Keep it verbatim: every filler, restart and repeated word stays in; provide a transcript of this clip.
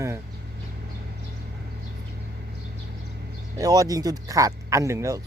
ไอออสยิงจนขาดอันหนึ่งแล้ว